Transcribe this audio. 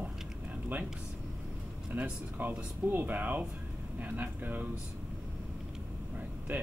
And links. And this is called a spool valve, and that goes right there.